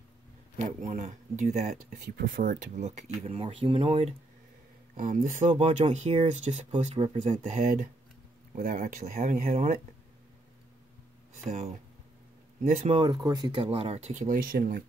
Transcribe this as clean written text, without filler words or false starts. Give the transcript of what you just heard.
You might want to do that if you prefer it to look even more humanoid. This little ball joint here is just supposed to represent the head without actually having a head on it. So, in this mode, of course, he's got a lot of articulation, like